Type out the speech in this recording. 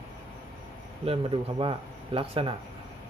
เลื่อนมาดูคำว่าลักษณะ